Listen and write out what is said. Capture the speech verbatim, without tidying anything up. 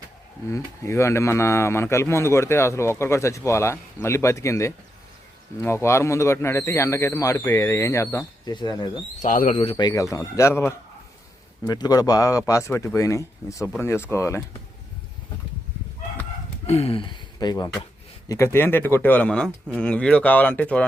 ఉమ్, ఇదిగోండి, మన మన కలుపు మందు కొడితే అసలు ఒక్కరు కూడా చచ్చిపోవాలా, మళ్ళీ బతికింది. ఒక వారం ముందు కొట్టినట్టయితే ఎండకైతే మాడిపోయేది. ఏం చేద్దాం, చేసేది లేదు. సాధు కూడా చూసి పైకి వెళ్తాం, జాగ్రత్త బా. మెట్లు కూడా బాగా పాసి పట్టిపోయినాయి, ఇవి శుభ్రం చేసుకోవాలి. పైకి పంప. ఇక్కడ తేనె తెట్టి కొట్టేవాళ్ళం మనం. ఉమ్, వీడియో కావాలంటే చూడండి.